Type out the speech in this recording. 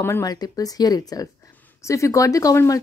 Multiples here itself. So if you got the common